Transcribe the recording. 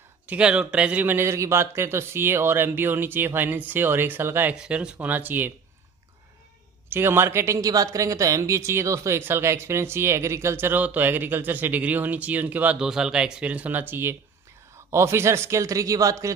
ठीक है, तो ट्रेजरी मैनेजर की बात करें तो सीए और एमबीए होनी चाहिए फाइनेंस से और 1 साल का एक्सपीरियंस होना चाहिए। ठीक है, मार्केटिंग की बात करेंगे तो एमबीए चाहिए दोस्तों, 1 साल का एक्सपीरियंस चाहिए। एग्रीकल्चर हो तो एग्रीकल्चर से डिग्री होनी चाहिए, उनके बाद 2 साल का एक्सपीरियंस होना चाहिए। ऑफिसर स्केल 3 की बात करें।